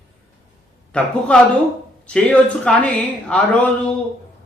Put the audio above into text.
తప్పు కాదు, చేయవచ్చు. కానీ ఆ రోజు.